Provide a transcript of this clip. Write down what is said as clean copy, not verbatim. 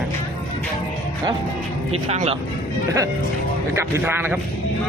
ฮะผิดทางเหรอ กลับผิดทางนะครับ